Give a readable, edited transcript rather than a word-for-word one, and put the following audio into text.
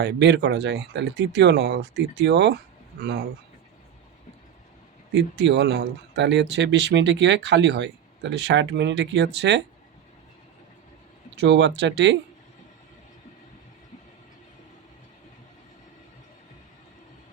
বের করা যায়। তাহলে তৃতীয় নল, তৃতীয় নল, তৃতীয় নল, তাহলে হচ্ছে 20 মিনিটে কী হয়? খালি হয়। তাহলে 60 মিনিটে কি হচ্ছে? চৌবাচ্চাটি।